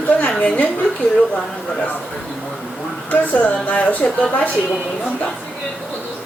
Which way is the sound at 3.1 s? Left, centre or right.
Left.